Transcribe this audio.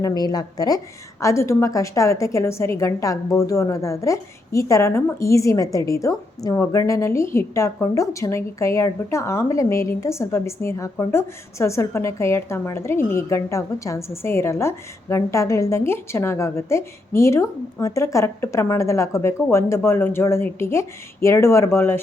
ಮೇಲೆ ಹಾಕ್ತಾರೆ. ಅದು ತುಂಬ ಕಷ್ಟ ಆಗುತ್ತೆ, ಕೆಲವು ಸರಿ ಗಂಟಾಗ್ಬೋದು ಅನ್ನೋದಾದರೆ ಈ ಥರ ನಮ್ಮ ಈಸಿ ಮೆಥಡ್ ಇದು. ಒಗ್ಗರಣೆಯಲ್ಲಿ ಹಿಟ್ಟು ಹಾಕ್ಕೊಂಡು ಚೆನ್ನಾಗಿ ಕೈ ಆಡಿಬಿಟ್ಟು ಆಮೇಲೆ ಮೇಲಿಂದ ಸ್ವಲ್ಪ ಬಿಸಿನೀರು ಹಾಕ್ಕೊಂಡು ಸ್ವಲ್ಪ ಸ್ವಲ್ಪನೇ ಕೈ ಆಡ್ತಾ ಮಾಡಿದ್ರೆ ನಿಮಗೆ ಗಂಟಾಗೋ ಚಾನ್ಸಸ್ಸೇ ಇರಲ್ಲ. ಗಂಟಾಗಲಿಲ್ದಂಗೆ ಚೆನ್ನಾಗಾಗುತ್ತೆ. ನೀರು ಮಾತ್ರ ಕರೆಕ್ಟ್ ಪ್ರಮಾಣದಲ್ಲಿ ಹಾಕೋಬೇಕು. ಒಂದು ಬೌಲ್ ಜೋಳದ ಹಿಟ್ಟಿಗೆ 2.5 ಬೌಲಷ್ಟು.